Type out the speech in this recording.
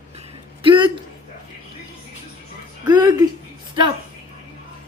Good. Good. Stop.